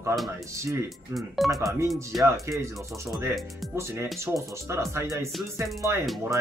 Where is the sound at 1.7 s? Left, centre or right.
Right.